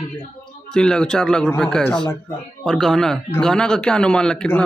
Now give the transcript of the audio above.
3 लाख 4 लाख रुपए कैश। 4 लाख का। और गहना, गहना का क्या अनुमान लग कितना?